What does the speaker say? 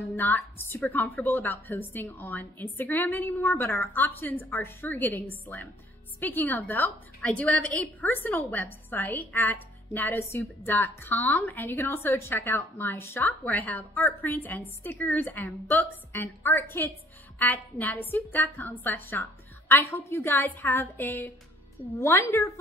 Not super comfortable about posting on Instagram anymore, but our options are sure getting slim. Speaking of though, I do have a personal website at nattosoup.com, and you can also check out my shop where I have art prints and stickers and books and art kits at nattosoup.com/shop. I hope you guys have a wonderful